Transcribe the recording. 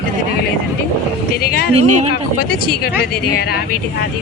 తిరగలేదండి, తిరిగారు, కాకపోతే చీకట్లో తిరిగారు. అది.